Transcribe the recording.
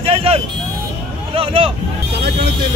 Hello hello. ಚೆನ್ನಾಗಿ ಕಾಣುತ್ತೆ.